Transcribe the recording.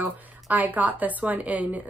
I got this one in